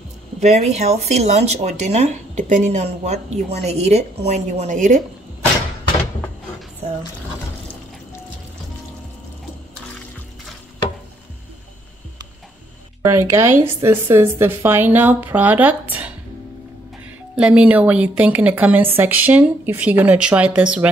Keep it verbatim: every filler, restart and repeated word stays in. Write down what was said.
Very healthy lunch or dinner, depending on what you wanna eat it, when you wanna eat it. So, all right guys, this is the final product. Let me know what you think in the comment section if you're gonna try this recipe.